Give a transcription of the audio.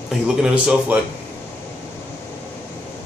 And he looking at himself like,